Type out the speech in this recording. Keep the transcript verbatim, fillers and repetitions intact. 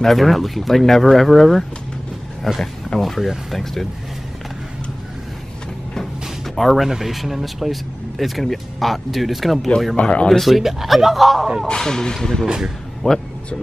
Never? They're not looking for you. Like never, ever, ever? Okay, I won't forget. Thanks, dude. Our renovation in this place, it's gonna be, uh, dude, it's gonna blow your mind. All right, honestly, hey, hey, start moving something over here. What?